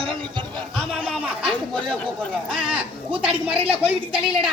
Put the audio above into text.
ஆமா ஆமா ஆமா. ஒரு முறையா கூப்பிடுறேன். கூத்தாடிக்கு முறையில கோயிலுக்கு தலையிலடா.